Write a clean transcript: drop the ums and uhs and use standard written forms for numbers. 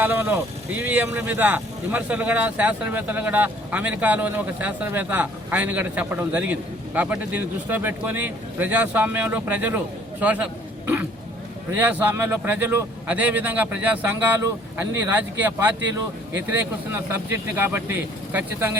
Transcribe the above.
కాలంలో ఈవీఎంల మీద విమర్శలు కూడా శాస్త్రవేత్తలు కూడా అమెరికాలోని ఒక శాస్త్రవేత్త ఆయన కూడా చెప్పడం జరిగింది. కాబట్టి దీన్ని దృష్టిలో పెట్టుకొని ప్రజాస్వామ్యంలో ప్రజలు అదేవిధంగా ప్రజా సంఘాలు, అన్ని రాజకీయ పార్టీలు వ్యతిరేకిస్తున్న సబ్జెక్ట్ని కాబట్టి ఖచ్చితంగా.